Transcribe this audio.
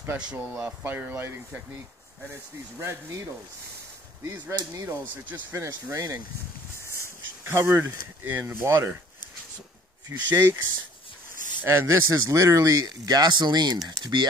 Special fire lighting technique, and it's these red needles. These red needles, it just finished raining, covered in water. So a few shakes, and this is literally gasoline to be